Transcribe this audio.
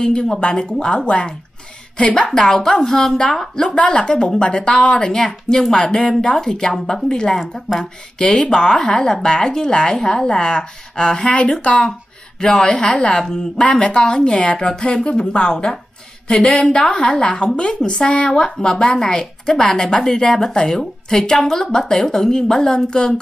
Nhưng mà bà này cũng ở hoài. Thì bắt đầu có một hôm đó, lúc đó là cái bụng bà này to rồi nha, nhưng mà đêm đó thì chồng bà cũng đi làm các bạn, chỉ bỏ hả là bả với lại hả là hai đứa con, rồi hả là ba mẹ con ở nhà, rồi thêm cái bụng bầu đó. Thì đêm đó hả là không biết làm sao á mà cái bà này bà đi ra bà tiểu, thì trong cái lúc bà tiểu tự nhiên bà lên cơn.